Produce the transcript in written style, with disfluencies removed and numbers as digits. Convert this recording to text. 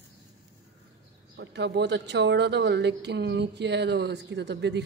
पट्ठा बहुत अच्छा उड़ रहा था लेकिन नीचे आया तो उसकी तो तबीयत ही।